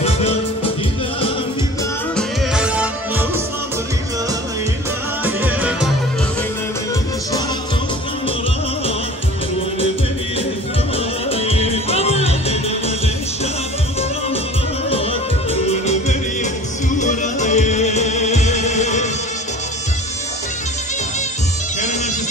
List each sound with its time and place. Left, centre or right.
0.0 s music: centre
2.1 s music: centre
5.2 s music: centre
11.2 s music: centre
15.5 s music: centre